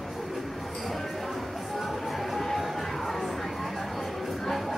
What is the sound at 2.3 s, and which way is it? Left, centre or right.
Music, centre.